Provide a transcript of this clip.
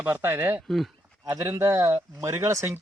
ಬರ್ತಾ ಇದೆ. ಅದರಿಂದ ಮರಿಗಳ ಸಂಖ್ಯೆ.